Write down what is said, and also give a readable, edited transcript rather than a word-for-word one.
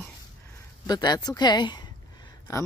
But that's okay. I'm